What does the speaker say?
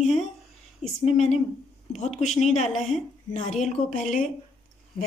है। इसमें मैंने बहुत कुछ नहीं डाला है। नारियल को पहले।